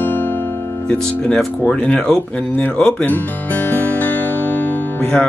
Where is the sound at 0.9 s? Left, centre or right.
Centre.